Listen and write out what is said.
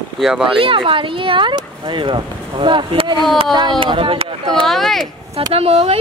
ये अब आ रही है। अब आ रही है यार। तो आ गए, खत्म हो गई।